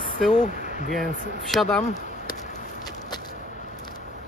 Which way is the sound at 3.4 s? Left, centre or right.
Left.